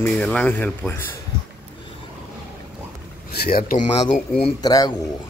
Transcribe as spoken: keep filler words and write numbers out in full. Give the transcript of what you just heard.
Miguel Ángel, pues, se ha tomado un trago.